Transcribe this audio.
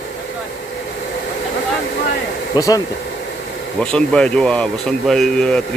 વસંતભાઈ. જો આ વસંતભાઈ.